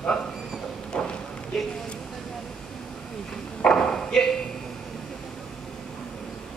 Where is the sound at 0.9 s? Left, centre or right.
Centre.